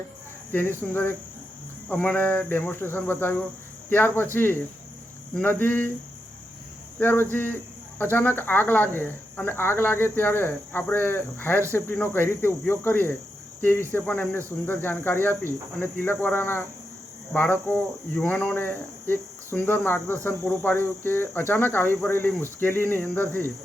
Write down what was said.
તેની સુંદર એક અમને ડેમોન્સ્ટ્રેશન બતાવ્યું. ત્યાર પછી અચાનક આગ લાગે અને આગ લાગે ત્યારે આપણે ફાયર સેફ્ટીનો કઈ રીતે ઉપયોગ કરીએ તે વિશે પણ એમને સુંદર જાણકારી આપી અને તિલકવાડાના બાળકો, યુવાનોને એક સુંદર માર્ગદર્શન પૂરું પાડ્યું કે અચાનક આવી પડેલી મુશ્કેલીની અંદરથી.